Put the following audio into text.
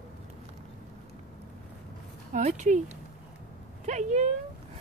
Audrey, is that you?